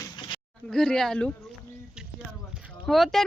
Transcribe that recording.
घरी आलो. हो. त्या.